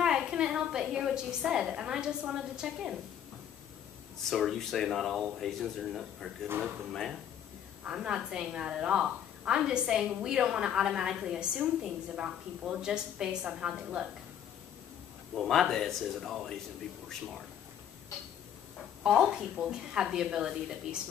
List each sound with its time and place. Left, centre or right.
0.0 s a woman's voice: centre
4.3 s speech: centre
6.4 s speech: right
6.9 s speech: centre
7.8 s a woman's voice: centre
15.3 s speech: centre
19.0 s a woman's voice: centre